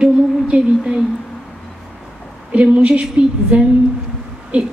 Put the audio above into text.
Domovu tě vítají, kde můžeš pít zem i.